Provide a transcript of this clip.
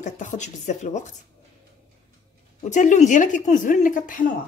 كتاخذش بزاف الوقت، وتا اللون ديالها كيكون زوين ملي كطحنوها.